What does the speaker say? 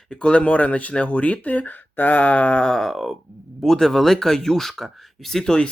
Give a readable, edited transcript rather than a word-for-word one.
І коли море почне горіти, та буде велика юшка. І всі тої.